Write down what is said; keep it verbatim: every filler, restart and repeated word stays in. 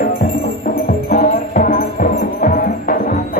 Persatuan.